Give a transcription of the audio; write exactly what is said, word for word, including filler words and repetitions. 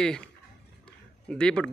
They but.